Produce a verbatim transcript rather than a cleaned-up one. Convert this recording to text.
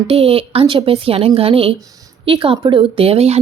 అంటే అని చెప్పేసి అనగానే ఇక అప్పుడు దేవయాని.